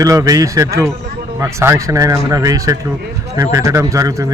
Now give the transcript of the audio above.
ఇందులో 1000 చెట్లు మాకు శాంక్షన్ అయినందున 1000 చెట్లు మేము పెట్టడం జరుగుతుంది.